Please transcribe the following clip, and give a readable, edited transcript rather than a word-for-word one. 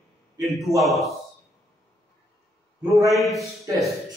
in 2 hours. Chlorides test.